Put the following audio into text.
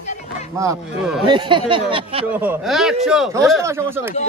মাত্র 100। সমস্যা নাই, সমস্যা নাই।